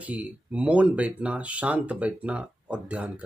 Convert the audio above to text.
ही मौन बैठना, शांत बैठना और ध्यान करना।